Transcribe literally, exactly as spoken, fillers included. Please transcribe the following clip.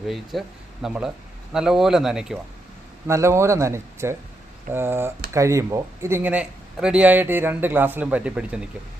ഉപയോഗിച്ച് നമ്മൾ നല്ലപോലെ നനയ്ക്കുക. നല്ലപോലെ നനച്ച് കഴിയുമ്പോൾ ഇതിങ്ങനെ റെഡിയായിട്ട് ഈ രണ്ട് ഗ്ലാസ്സിലും പറ്റി പിടിച്ച് നിൽക്കും.